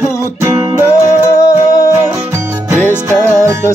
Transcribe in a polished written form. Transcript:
तिम्रो क्रिस्टलको।